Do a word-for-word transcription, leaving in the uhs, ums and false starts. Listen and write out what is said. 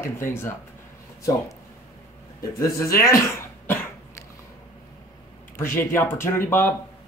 Things up. So, if this is it, appreciate the opportunity, Bob.